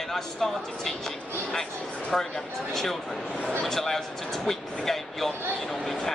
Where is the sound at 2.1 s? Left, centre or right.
Centre.